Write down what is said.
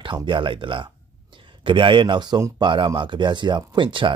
ထောင်ပြလိုက်သလား။ကဗျာရဲ့နောက်ဆုံးပါဒမှာကဗျာဆရာဖွင့်ချ